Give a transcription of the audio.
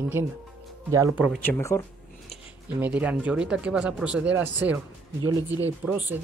Entienda, ya lo aproveché mejor. Y me dirán, ¿y ahorita qué vas a proceder a hacer? Y yo les diré, proceder.